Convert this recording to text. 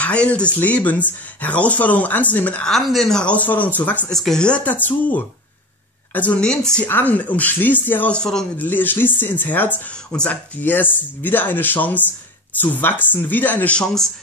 Teil des Lebens, Herausforderungen anzunehmen, an den Herausforderungen zu wachsen. Es gehört dazu. Also nehmt sie an, umschließt die Herausforderungen, schließt sie ins Herz und sagt, yes, wieder eine Chance zu wachsen, wieder eine Chance,